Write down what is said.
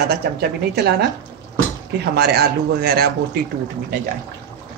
ज़्यादा चमचा भी नहीं चलाना कि हमारे आलू वगैरह बोटी टूट भी ना जाए।